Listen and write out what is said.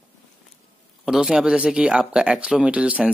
और दोस्तों यहाँ पे जैसे कि आपका एक्सेलेरोमीटर जो